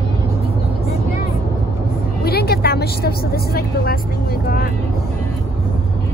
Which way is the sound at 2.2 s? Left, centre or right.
Left.